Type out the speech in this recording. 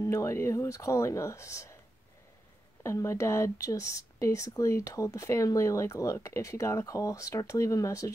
No idea who was calling us. And my dad just basically told the family, like, look, if you got a call, start to leave a message.